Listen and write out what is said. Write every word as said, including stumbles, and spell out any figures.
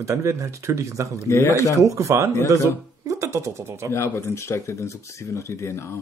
Und dann werden halt die tödlichen Sachen so leicht Ja, ja, klar. Ja, hochgefahren und dann so. Ja, aber dann steigt ja dann sukzessive noch die D N A.